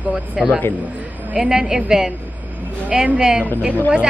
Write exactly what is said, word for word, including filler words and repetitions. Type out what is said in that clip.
Both sila. Pamangkin mo. In an event. And then, it was